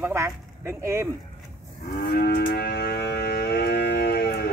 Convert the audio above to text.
Các bạn đứng im.